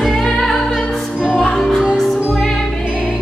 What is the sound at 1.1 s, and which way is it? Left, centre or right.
Music, centre.